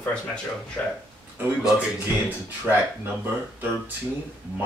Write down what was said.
First Metro track. And we about to get into track number 13,